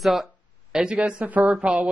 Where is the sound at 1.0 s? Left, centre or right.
Right.